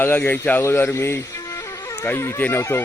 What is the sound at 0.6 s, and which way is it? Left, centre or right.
Speech, left.